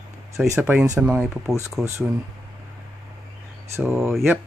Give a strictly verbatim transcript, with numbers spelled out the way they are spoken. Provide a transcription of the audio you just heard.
So isa pa yun sa mga ipopost ko soon. So, yep.